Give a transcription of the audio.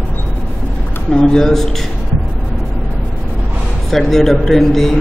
Now just set the adapter in the